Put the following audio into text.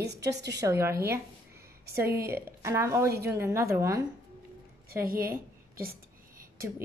Just to show you right here. So you, and I'm already doing another one. So here, just to.